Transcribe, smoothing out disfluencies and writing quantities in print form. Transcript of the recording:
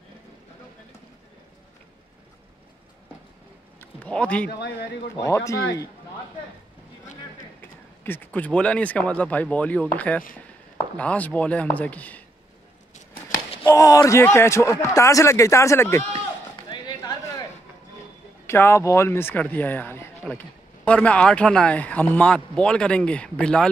बहुत ही कुछ बोला नहीं, इसका मतलब भाई बॉल ही होगी। खैर लास्ट बॉल है हमजा की, और ये कैच हो, तार से लग गई, तार से लग गई। क्या बॉल मिस कर दिया यार ये लड़के। और मैं 8 रन आए, हम्माद बॉल करेंगे बिलाल।